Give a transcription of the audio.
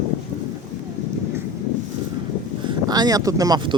А ні, тут нема.